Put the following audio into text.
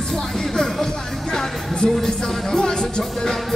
Swahili, nobody got it. Nzuri sana. Switch up the language.